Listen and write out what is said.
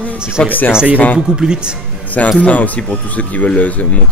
Je crois que c'est un Ça irait beaucoup plus vite. C'est un frein aussi pour tous ceux qui veulent monter.